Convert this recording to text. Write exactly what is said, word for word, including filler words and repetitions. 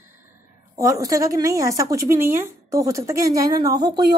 और उसने कहा कि नहीं, ऐसा कुछ भी नहीं है, तो हो सकता है कि एंजाइना ना हो, कोई।